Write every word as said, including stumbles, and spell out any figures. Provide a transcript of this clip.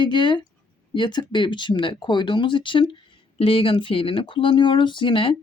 Yatık bir biçimde koyduğumuz için liegen fiilini kullanıyoruz. Yine.